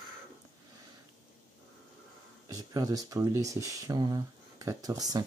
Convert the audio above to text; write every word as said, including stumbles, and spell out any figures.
J'ai peur de spoiler, c'est chiant là. quatorze, cinq.